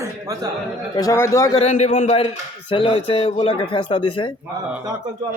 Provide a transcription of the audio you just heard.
তো সবাই দোয়া করেন, রিপন ভাইয়ের ছেলে হয়েছে উপলক্ষে ফেস্তা দিছে।